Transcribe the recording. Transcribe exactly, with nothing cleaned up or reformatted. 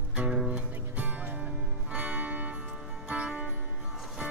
Singing and laughing.